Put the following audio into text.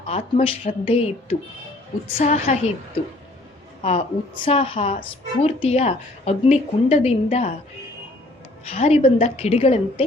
ಆತ್ಮಶ್ರದ್ಧೆ ಇತ್ತು, ಉತ್ಸಾಹ ಇತ್ತು. ಆ ಉತ್ಸಾಹ ಸ್ಫೂರ್ತಿಯ ಅಗ್ನಿಕುಂಡದಿಂದ ಹಾರಿ ಬಂದ ಕಿಡಿಗಳಂತೆ.